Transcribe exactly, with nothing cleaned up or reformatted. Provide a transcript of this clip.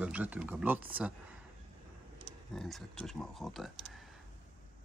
Gadżety w gablotce, więc jak ktoś ma ochotę.